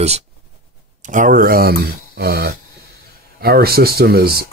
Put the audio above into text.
Is our system is